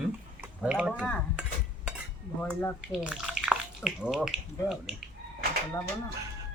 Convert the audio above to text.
ভয় পালাচ্ছে? না, ভয় লাগছে। ও। ফেলাবো না।